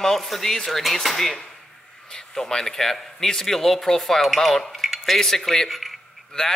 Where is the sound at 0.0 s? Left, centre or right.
Centre.